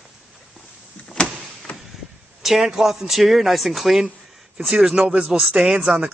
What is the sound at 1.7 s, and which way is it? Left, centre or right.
Vehicle, left.